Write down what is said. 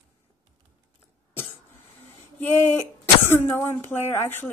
Yay! No one player actually.